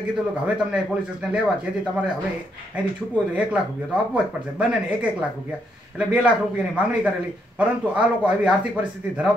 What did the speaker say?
કીધું કે હવે તમને પોલીસ સ્ટેશને લેવા, જેથી તમારે હવે અહીંથી છૂટવું હોય તો 1 લાખ રૂપિયા તો આપવો જ પડશે. બંનેને 1-1 લાખ રૂપિયા, એટલે 2 લાખ રૂપિયાની માંગણી કરેલી. પરંતુ આ લોકો આવી આર્થિક પરિસ્થિતિ ધરાવતા.